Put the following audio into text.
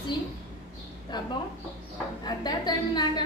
Assim, tá bom? Até terminar a